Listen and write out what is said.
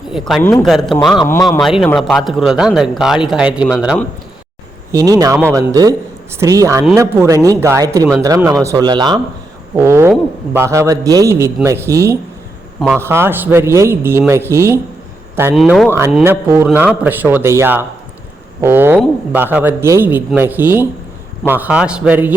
கண்ணும் கருத்துமா அம்மா மாதிரி நம்மளை பார்த்துக்கிறது தான் அந்த காளி காயத்ரி மந்திரம். இனி நாம் ஸ்ரீ அன்னபூரணி காயத்ரி மந்திரம் நம்ம சொல்லலாம். ஓம் பகவத்யை வித்மஹி மகாஸ்வர்யை தீமஹி தன்னோ அன்னபூர்ணா பிரசோதயா. ஓம் பகவத்யை வித்மஹி மகாஸ்வர்யை.